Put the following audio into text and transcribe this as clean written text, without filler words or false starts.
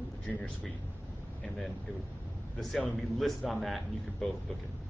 the junior suite, and then the sailing would be listed on that, and you could both book it.